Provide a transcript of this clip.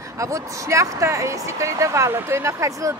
А вот шляхта, если калядавала, то яна хадзіла.